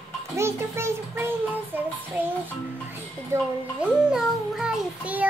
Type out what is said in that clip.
Face to face with greatness and strange. You don't even know how you feel.